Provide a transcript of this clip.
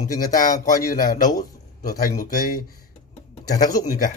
Thì người ta coi như là đấu trở thành một cái chả tác dụng gì cả.